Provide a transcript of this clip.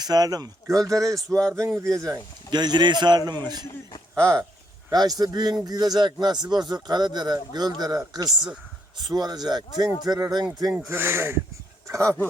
Sardın mı? Göldere'yi suvardın mı diyeceksin. Göldere'yi sardın mı? Ha. Ya işte bir gün gidecek nasip olursa Karadere, Göldere, Kısık su alacak. Ting tırırın ting tırırın. Tamam.